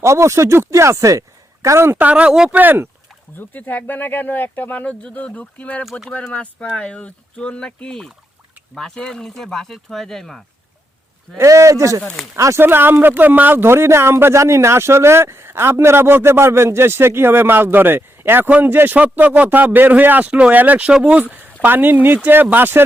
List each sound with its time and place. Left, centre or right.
0.0 s speech: right
1.6 s speech: right
2.0 s speech: right
3.3 s speech: left
5.8 s speech: centre
6.1 s speech: centre
11.3 s speech: right
12.5 s speech: right